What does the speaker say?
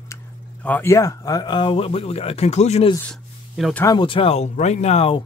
Conclusion is, you know, time will tell. Right now,